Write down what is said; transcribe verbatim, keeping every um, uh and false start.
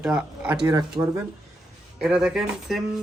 এটা আটিয়ে রাখতে পারবেন। এটা দেখেন, সেম।